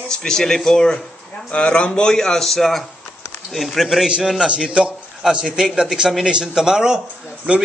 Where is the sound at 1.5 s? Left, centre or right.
Left; by 4.5 s centre.